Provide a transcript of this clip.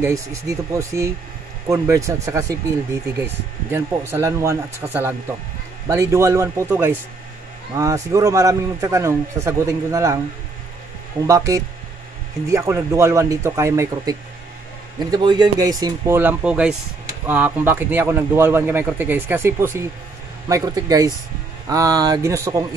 Guys, is dito po si Converge at saka si PLDT guys. Diyan po sa LAN 1 at saka sa LAN 2. Bali dual 1 po to guys. Siguro maraming magtatanong, sasagutin ko na lang kung bakit hindi ako nag dual 1 dito kay MikroTik. Ganito po yun guys, simple lang po guys. Kung bakit hindi ako nag dual 1 kay MikroTik guys. Kasi po si MikroTik guys, ginusto kong